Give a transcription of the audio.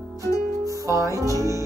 Phải chi.